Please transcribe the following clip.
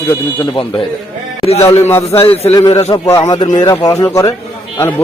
চিরদিনের জন্য বন্ধ হয়ে যায়। রিজাউলি মাদ্রাসায় ছেলে মেয়েরা সব আমাদের মেয়েরা পড়াশোনা করে। আর।